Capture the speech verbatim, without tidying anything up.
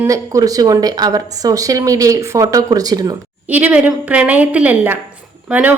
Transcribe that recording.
എന്ന് കുറിച്ചുകൊണ്ട് അവർ സോഷ്യൽ മീഡിയയിൽ ഫോട്ടോ കുറിച്ചിരുന്നു. ഇരുവരും പ്രണയത്തിലല്ല. മനോ.